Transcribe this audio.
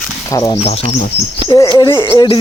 কারণ ভাষা। এডি।